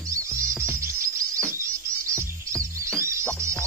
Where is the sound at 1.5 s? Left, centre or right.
Right.